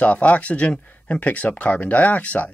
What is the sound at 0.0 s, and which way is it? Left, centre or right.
Speech, left.